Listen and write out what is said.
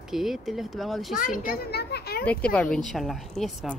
তাহলে হয়তো বাংলাদেশের সিনটা দেখতে পারবো ইনশাল্লাহ। Yes ma'am.